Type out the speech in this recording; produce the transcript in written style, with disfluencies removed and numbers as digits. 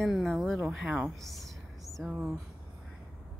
In the little house, so.